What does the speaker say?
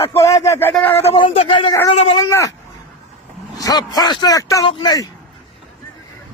গাড়িটা কাকাতে বলেন তো, গাড়িটা কাকাতে বলেন না। সব ফরেস্টের একটা লোক নেই।